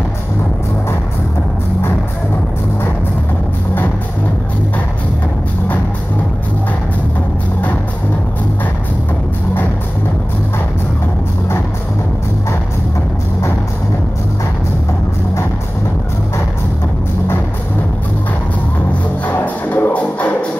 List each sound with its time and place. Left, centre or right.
19.2 s music: left